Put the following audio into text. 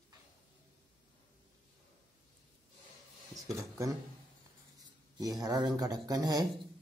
इसके ढक्कन, ये हरा रंग का ढक्कन है।